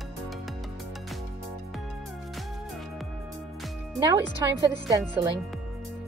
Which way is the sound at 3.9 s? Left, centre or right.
Centre.